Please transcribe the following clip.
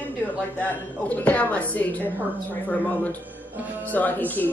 Do it like that and open Can you get out of my seat It hurts right here. for a moment so I can keep.